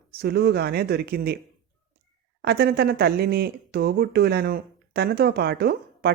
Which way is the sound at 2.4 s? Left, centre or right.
Right.